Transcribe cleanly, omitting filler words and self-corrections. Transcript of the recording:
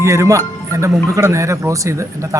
ഈ എരുമ എന്റെ മുമ്പിൽ കൂടെ നേരെ ക്രോസ് ചെയ്ത് എന്റെ.